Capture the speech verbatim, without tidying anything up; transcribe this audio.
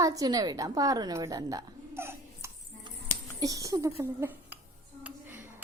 അച്ഛനെ വിടാം, പാറുവിനെ വിടണ്ട.